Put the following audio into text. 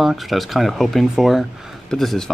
Which I was kind of hoping for, but this is fine.